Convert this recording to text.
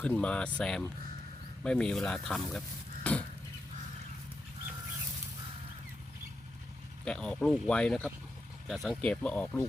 ขึ้นมาแซม ไม่มีเวลาทำครับ แต่ออกลูกไวนะครับ จะสังเกตว่าออกลูก